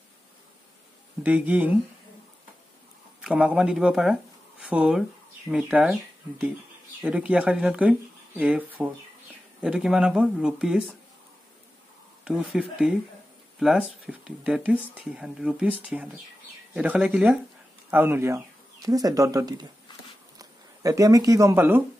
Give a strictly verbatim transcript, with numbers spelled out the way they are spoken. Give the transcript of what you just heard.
digging কমা কমা দি দিব পাৰা four metre deep এইটো কি আকাৰ ডিনোট কৰিম এ ফ'ৰ এইটো কিমান হ'ব rupees two fifty plus fifty that is three hundred rupees three hundred এইডোখৰলৈ clear আৰু নুলিয়াওঁ ঠিক আছে ডট ডট দি দিয়া এতিয়া আমি কি গম পালোঁ?